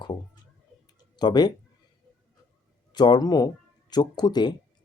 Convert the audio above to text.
তবে চর্ম চক্ষুতে।